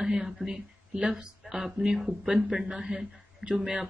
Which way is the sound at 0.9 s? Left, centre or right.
Right.